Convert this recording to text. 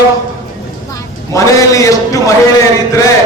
ಮನೆಯಲ್ಲಿ ಎಷ್ಟು ಮಹಿಳೆಯರಿದ್ರೆ.